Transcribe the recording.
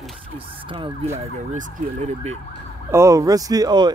It's kind of be like a risky a little bit. Oh, risky? Oh,